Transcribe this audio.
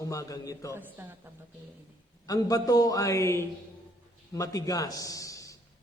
Umagang ito. Basta nga tabato ini. Ang bato ay matigas.